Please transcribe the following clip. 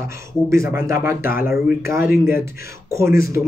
Ukubiza abantu abadala regarding that khona izinto.